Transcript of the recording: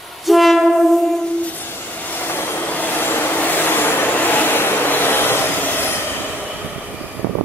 (no speech)